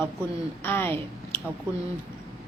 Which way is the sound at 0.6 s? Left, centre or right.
Centre.